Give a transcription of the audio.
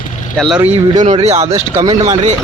ಎಲ್ಲರೂ ಈ ವಿಡಿಯೋ ನೋಡ್ರಿ, ಆದಷ್ಟು ಕಮೆಂಟ್ ಮಾಡಿರಿ.